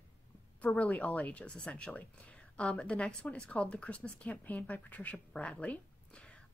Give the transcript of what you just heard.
For really all ages, essentially. The next one is called The Christmas Campaign by Patricia Bradley.